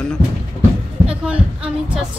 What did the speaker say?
এখন আমি চাচ্ছি।